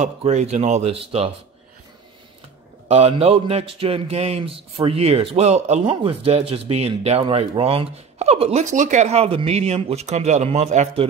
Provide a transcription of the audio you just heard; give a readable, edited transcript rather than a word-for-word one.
Upgrades and all this stuff. No next-gen games for years. Well, along with that just being downright wrong, but let's look at how the Medium, which comes out a month after